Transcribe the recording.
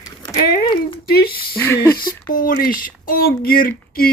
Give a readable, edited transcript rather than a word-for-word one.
And this is Polish ogórki.